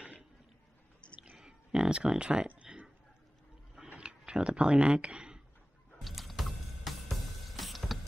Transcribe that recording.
Yeah, let's go ahead and try it. Try with the Polymag.